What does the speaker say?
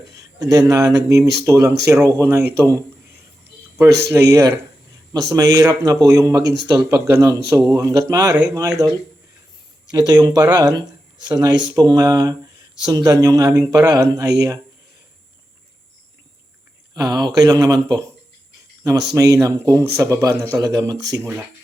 And then nagmimistulang si Rojo na itong first layer. Mas mahirap na po yung mag-install pag ganon. So hanggat maaari mga idol, ito yung paraan. Sa nais pong sundan yung aming paraan ay okay lang naman po na mas mainam kung sa baba na talaga magsimula.